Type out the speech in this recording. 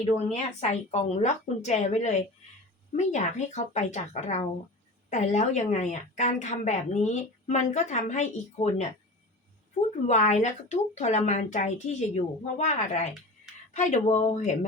ดวงเนี้ยใส่กล่องล็อกกุญแจไว้เลย ไม่อยากให้เขาไปจากเรา แต่แล้วยังไงอ่ะ การทำแบบนี้มันก็ทำให้อีกคนเนี่ย วุ่นวายและก็ทุกข์ทรมานใจที่จะอยู่ เพราะว่าอะไรไพ่ The World เห็นไหม